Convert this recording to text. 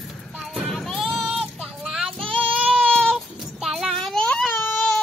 ଚାଲା ରେ, ଚାଲା ରେ, ଚାଲା ରେ।